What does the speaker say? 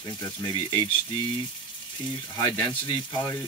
I think that's maybe HDP, high density poly.